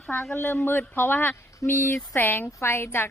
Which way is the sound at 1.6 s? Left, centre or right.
Left.